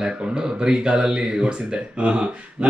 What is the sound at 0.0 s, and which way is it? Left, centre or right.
Speech, centre.